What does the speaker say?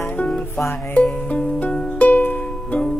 งไฟ เรา